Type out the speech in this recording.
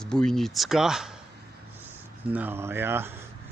Zbójnicka. No ja.